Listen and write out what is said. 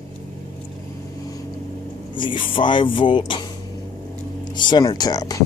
The 5-volt center tap.